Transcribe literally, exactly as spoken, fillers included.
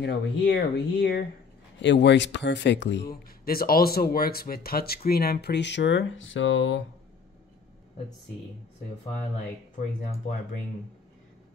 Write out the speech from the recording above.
It over here, over here. It works perfectly. This also works with touchscreen, I'm pretty sure. So let's see. So if I like, for example, I bring